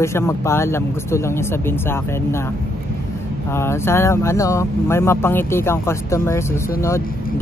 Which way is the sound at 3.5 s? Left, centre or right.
Centre.